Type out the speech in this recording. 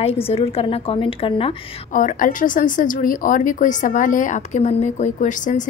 Like ज़रूर करना, comment करना। और अल्ट्रासाउंड से जुड़ी और भी कोई सवाल है आपके मन में, कोई क्वेश्चन।